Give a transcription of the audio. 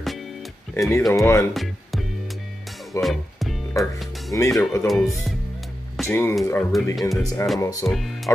And neither one, well, or neither of those genes are really in this animal. So I